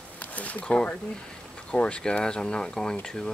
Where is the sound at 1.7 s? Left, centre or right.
Centre.